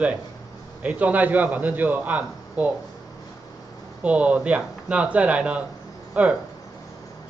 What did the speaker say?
对？哎，状态切换反正就暗或亮。那再来呢，二。